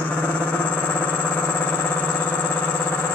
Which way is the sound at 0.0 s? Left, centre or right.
Centre.